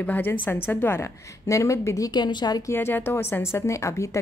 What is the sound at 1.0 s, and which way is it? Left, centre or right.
A woman's voice, left.